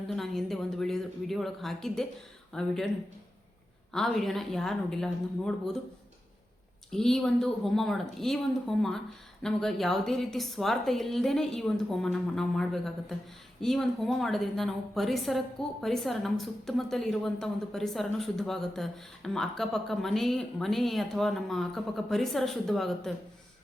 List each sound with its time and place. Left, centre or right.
0.1 s a woman's voice: centre
3.9 s a woman's voice: centre
6.9 s a woman's voice: centre